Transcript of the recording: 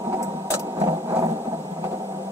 (no speech)